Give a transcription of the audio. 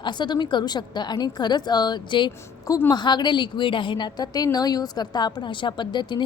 असं तुम्ही करू शकता. आणि खरंच जे खूप महागडे लिक्विड आहे ना, तर ते न यूज करता आपण अशा पद्धतीने.